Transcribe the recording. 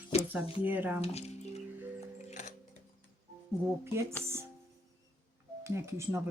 To zabieram. Głupiec. Jakiś nowy.